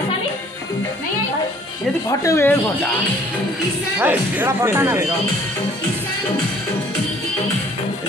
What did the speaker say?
ये तो फटे हुए एक फटा है, एड़ा फटा ना।